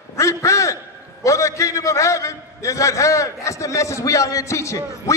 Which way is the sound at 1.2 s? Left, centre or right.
Left.